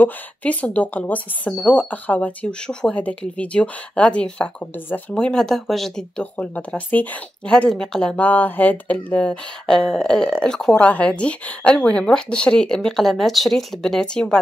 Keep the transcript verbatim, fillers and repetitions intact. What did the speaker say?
في صندوق الوصف، سمعوه اخواتي وشوفوا هذاك الفيديو غادي ينفعكم بزاف. المهم هذا هو جديد الدخول المدرسي، هاد المقلمه، هاد آه، الكره هذه. المهم رحت نشري مقلمات، شريت لبناتي ومن بعد.